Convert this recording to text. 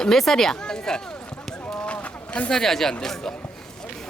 몇 살이야? 한 살. 한 살이 아직 안 됐어.